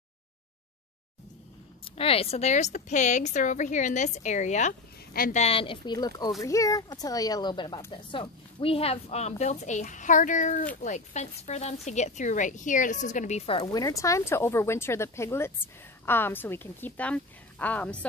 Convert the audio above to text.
All right, so there's the pigs. They're over here in this area. And then if we look over here, I'll tell you a little bit about this. So we have built a harder like fence for them to get through right here. This is going to be for our winter time to overwinter the piglets, so we can keep them.